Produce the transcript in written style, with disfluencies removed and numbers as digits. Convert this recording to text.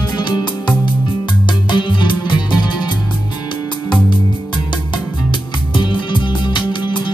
(no speech)